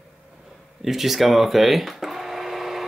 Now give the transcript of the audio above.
I wciskamy OK.